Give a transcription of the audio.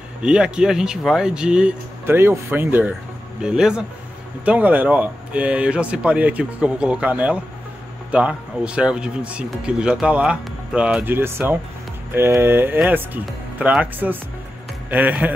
E aqui a gente vai de Trail Fender, beleza? Então, galera, ó, eu já separei aqui o que eu vou colocar nela, tá? O servo de 25 kg já tá lá pra direção. ESC, Traxxas.